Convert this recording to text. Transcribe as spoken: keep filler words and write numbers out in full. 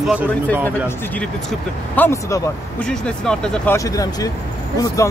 Var, oranın içərisində nəfər işçi giribdir, çıxıbdır. Hamısı da var. Bu gün də sizdən artıq xahiş edirəm ki, bunu canlı.